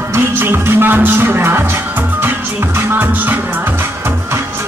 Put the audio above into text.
DJ Himanshu Raj, DJ Himanshu Raj.